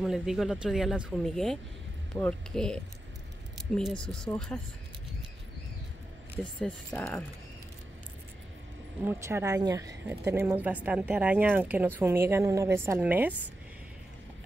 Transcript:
Como les digo, el otro día las fumigué porque miren sus hojas. Esta es mucha araña. Tenemos bastante araña, aunque nos fumigan una vez al mes.